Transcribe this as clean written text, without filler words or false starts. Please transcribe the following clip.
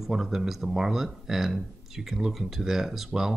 One of them is the Marlett, and you can look into that as well.